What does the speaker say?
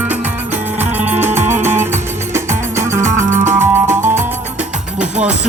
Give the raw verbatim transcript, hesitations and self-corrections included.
Bu fasulye.